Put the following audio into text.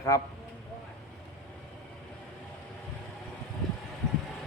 ครับ